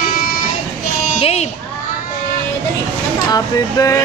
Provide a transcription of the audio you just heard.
Gabe! Happy birthday.